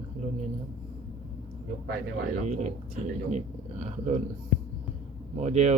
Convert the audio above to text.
รุ่นนี้นะครับ ยกไปไม่ไหวหรอก อิเล็กทรอนิกส์รุ่น โมเดล